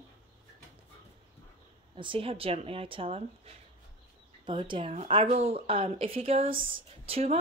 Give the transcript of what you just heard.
And see how gently I tell him? Bow down. I will, if he goes too much,